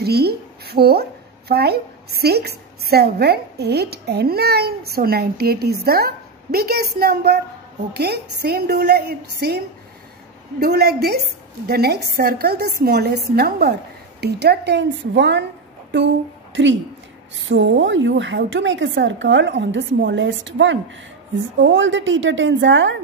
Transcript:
3, 4, 5, 6, 7, 8 and 9. So 98 is the biggest number. Okay, same do like this. The next, circle the smallest number. Teeter tens 1, 2, 3. So you have to make a circle on the smallest one. All the teeter tens are